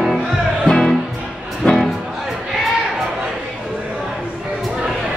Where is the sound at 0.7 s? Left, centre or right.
Centre.